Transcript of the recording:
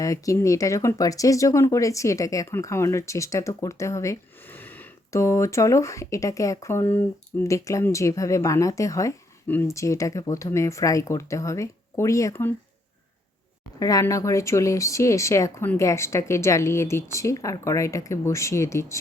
এটা যখন পারচেস যখন করেছি, এটাকে এখন খাওয়ানোর চেষ্টা তো করতে হবে। তো চলো, এটাকে এখন দেখলাম যেভাবে বানাতে হয়, যে এটাকে প্রথমে ফ্রাই করতে হবে, করি এখন। রান্নাঘরে চলে এসেছি, এসে এখন গ্যাসটাকে জ্বালিয়ে দিচ্ছি আর কড়াইটাকে বসিয়ে দিচ্ছি।